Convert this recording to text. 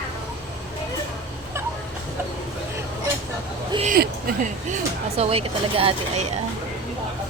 Pasaway ka talaga, ate ay ah.